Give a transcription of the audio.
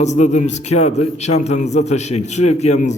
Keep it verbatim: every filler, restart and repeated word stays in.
Hazırladığımız kağıdı çantanızda taşıyın. Sürekli yanınızda.